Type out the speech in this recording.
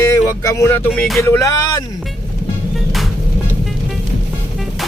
Huwag ka muna tumigil ulan.